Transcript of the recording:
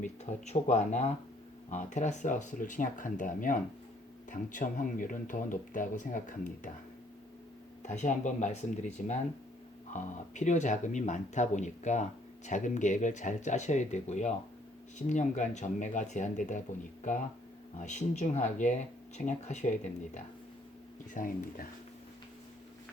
초과나 테라스하우스를 청약한다면 당첨 확률은 더 높다고 생각합니다. 다시 한번 말씀드리지만 필요 자금이 많다 보니까 자금 계획을 잘 짜셔야 되고요. 10년간 전매가 제한되다 보니까 신중하게 청약하셔야 됩니다. 이상입니다.